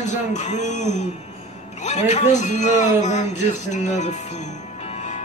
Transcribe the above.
I'm cruel. When it comes to love, I'm just another fool.